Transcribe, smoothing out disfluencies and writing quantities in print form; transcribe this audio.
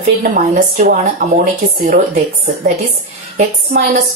സൾഫേറ്റിന് -2 ആണ്, അമോണിയക്ക് 0, ഇത് X. That is X minus.